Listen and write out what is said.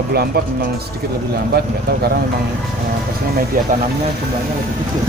Tabulampot memang sedikit lebih lambat, nggak tahu karena memang pastinya media tanamnya jumlahnya lebih kecil.